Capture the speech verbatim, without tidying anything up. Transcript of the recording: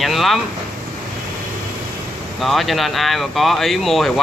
Nhanh lắm. Đó, cho nên ai mà có ý mua thì qua.